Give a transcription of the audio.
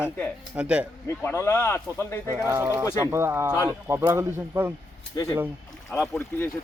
అంతే. అంతే. మీ కొడవలో ఆ సుతలు దిగితే కదా, సుతలు కోసేయండి. చాలు. కొబ్బరాకులు తీసేయండి, పదండి. చేసేయండి. అలా పొడికి చేసి.